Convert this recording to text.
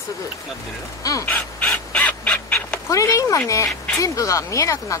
すぐ。なってる？うん。これで今ね、全部が見えなくなっ